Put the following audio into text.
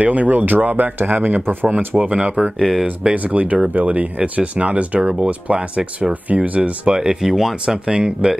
The only real drawback to having a performance woven upper is basically durability. It's just not as durable as plastics or fuses, but if you want something that